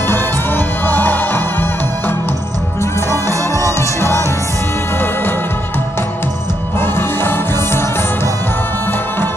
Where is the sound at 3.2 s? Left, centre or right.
Right.